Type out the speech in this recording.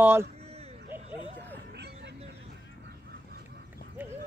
Ball.